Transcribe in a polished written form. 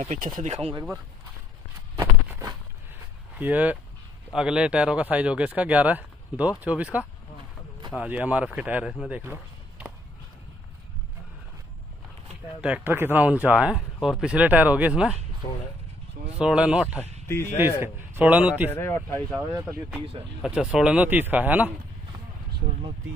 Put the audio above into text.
पीछे से दिखाऊंगा एक बार। ये अगले टायरों का साइज हो गया इसका 11 2 24 का। हाँ जी, MRF के टायर है इसमें, देख लो। ट्रैक्टर कितना ऊंचा है। और पिछले टायर हो गए इसमें 16 9 28 30 के, 16 9 30 28 आवे तब ये 30 है। अच्छा, 16 9 30 का है ना। 16 9 30।